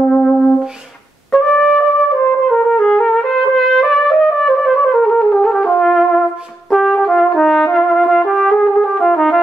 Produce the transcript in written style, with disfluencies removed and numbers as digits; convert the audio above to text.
(no speech)